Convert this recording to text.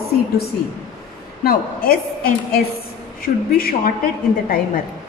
C to C. Now S and S should be shorted in the timer.